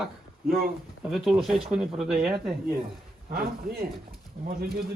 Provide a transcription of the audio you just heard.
Ну, А ви ту лошичку не продаєте? Ні. А? Ні. Може, люди.